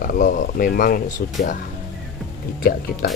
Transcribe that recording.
Kalau memang sudah tidak kita